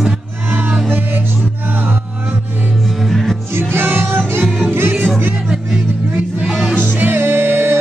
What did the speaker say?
Salvation Army. You keeps giving me the greasy shit.